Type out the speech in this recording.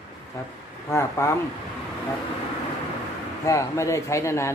ครับผ้าปั๊มครับ ถ้าไม่ได้ใช้นานๆ